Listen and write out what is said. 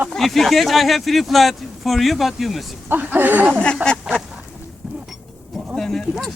If you catch, I have free flight for you, but you miss. Bir tane.